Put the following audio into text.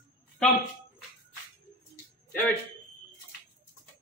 Come. David.